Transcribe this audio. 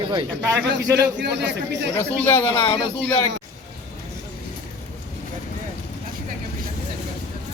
ওটা চুল দেওয়া যায় না, ওটা চুল দেওয়া।